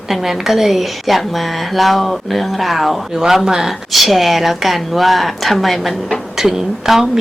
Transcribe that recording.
ดังนั้นก็เลยอยากมาเล่าเรื่องราว หรือว่ามาแชร์แล้วกันว่าทำไมมันถึงต้อง